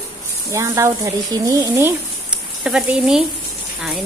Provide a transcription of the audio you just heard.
Yang tahu dari sini ini seperti ini. Nah, ini.